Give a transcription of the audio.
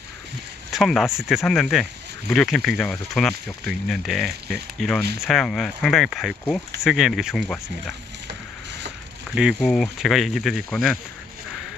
처음 나왔을 때 샀는데 무료 캠핑장 가서 도난 적도 있는데 이런 사양은 상당히 밝고 쓰기에는 되게 좋은 것 같습니다. 그리고 제가 얘기 드릴 거는